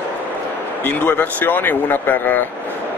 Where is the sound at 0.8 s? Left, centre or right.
Left.